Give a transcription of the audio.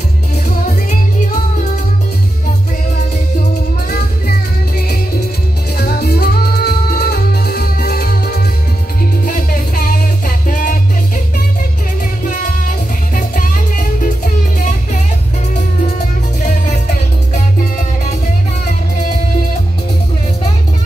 Hijo de Dios, la prueba de tu más grande amor. He pensado esta noche que esta noche de amor, cantarle y decirle a Jesús que no tengo nada que darle. Le